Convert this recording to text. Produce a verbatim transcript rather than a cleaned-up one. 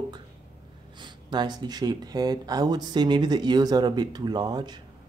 Nicely shaped head. I would say maybe the ears are a bit too large.